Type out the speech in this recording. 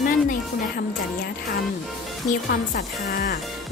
มั่นในคุณธรรมจริยธรรม มีความศรัทธา